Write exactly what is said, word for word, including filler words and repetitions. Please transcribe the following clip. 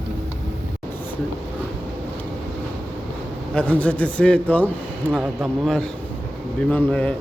এখন যেতেছি তো দাম্মামের বিমানে।